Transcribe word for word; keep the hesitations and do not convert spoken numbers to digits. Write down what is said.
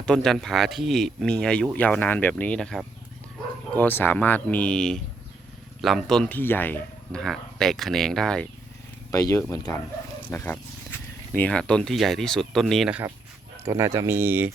ต้นจันผาที่มีอายุยาวนานแบบนี้นะครับ ก็สามารถมี ลำต้นที่ใหญ่นะฮะแตกแขนงได้ ไปเยอะเหมือนกันนะครับ นี่ฮะต้นที่ใหญ่ที่สุดต้นนี้นะครับ ก็น่าจะมี